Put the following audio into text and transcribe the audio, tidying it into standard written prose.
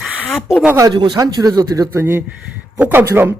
다 뽑아가지고 산출해서 드렸더니 꽃감처럼.